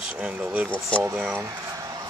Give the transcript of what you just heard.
And the lid will fall down.